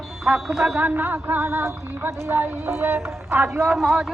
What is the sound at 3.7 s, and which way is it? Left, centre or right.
Speech, centre.